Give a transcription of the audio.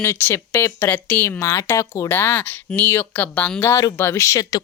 చెప్పే ప్రతి మాట కూడా నీ యొక్క బంగారు భవిష్యత్తు.